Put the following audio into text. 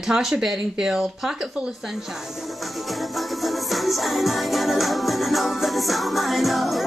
Natasha Bedingfield, Pocket Full of Sunshine. Got a pocket full of sunshine, I got a love and I know that it's all mine. Oh.